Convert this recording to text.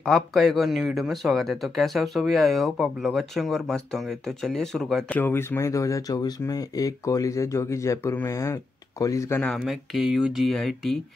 आपका एक और न्यू वीडियो में स्वागत है। तो कैसे आप सभी, I hope आप लोग अच्छे होंगे और मस्त होंगे। तो चलिए शुरू करते हैं। 24 मई 2024 में एक कॉलेज है जो कि जयपुर में है। कॉलेज का नाम है KUGIT।